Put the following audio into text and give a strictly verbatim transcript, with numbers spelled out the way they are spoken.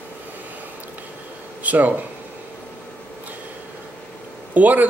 So, what are